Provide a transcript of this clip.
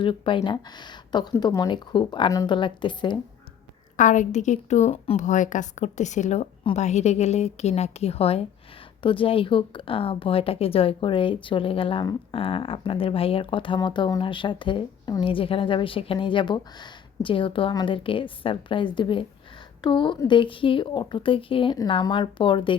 সুযোগ পাই না, তখন তো মনে খুব আনন্দ লাগতেছে। আর একদিকে একটু ভয় কাজ করতেছিল, বাহিরে গেলে কি না কি হয়। তো যাই হোক, ভয়টাকে জয় করে চলে গেলাম আপনাদের ভাইয়ার কথা মতো ওনার সাথে, উনি যেখানে যাবে সেখানেই যাব, যেহেতু আমাদেরকে সারপ্রাইজ দিবে। তো দেখি অটো থেকে নামার পর।